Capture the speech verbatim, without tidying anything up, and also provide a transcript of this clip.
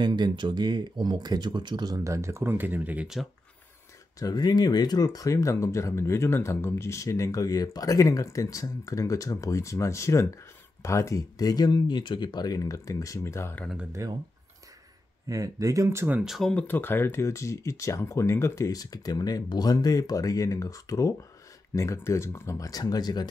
냉된 쪽이 오목해지고 줄어든다. 이제 그런 개념이 되겠죠. 자, 링의 외주를 프레임 담금질하면 외주는 담금질 시에 냉각에 의해 빠르게 냉각된 그런 것처럼 보이지만 실은 body, 내경이 쪽이 빠르게 냉각된 것입니다. 라는 건데요. 예, 내경층은 처음부터 가열되어 있지 않고 냉각되어 있었기 때문에 무한대의 빠르게 냉각 속도로 냉각되어진 것과 마찬가지가.